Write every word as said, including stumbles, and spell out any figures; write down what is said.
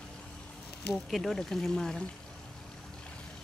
Bukid o, daghang himarang.